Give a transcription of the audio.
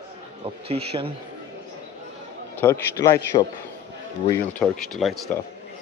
Optician, Turkish Delight Shop, real Turkish Delight stuff.